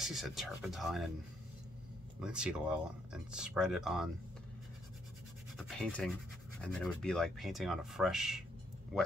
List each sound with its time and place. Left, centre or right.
0.0 s speech: centre
2.1 s speech: centre
5.6 s speech: centre